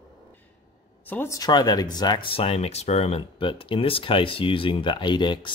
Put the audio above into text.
So let's try that exact same experiment, but in this case using the 8X